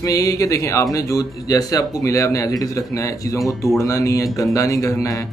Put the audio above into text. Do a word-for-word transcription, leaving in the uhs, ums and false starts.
इसमें ये है कि देखें, आपने जो जैसे आपको मिला है आपने as it is रखना है, चीज़ों को तोड़ना नहीं है, गंदा नहीं करना है।